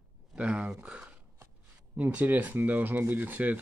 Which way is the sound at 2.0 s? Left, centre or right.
Right.